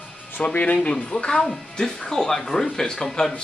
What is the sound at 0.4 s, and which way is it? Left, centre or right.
Speech, left.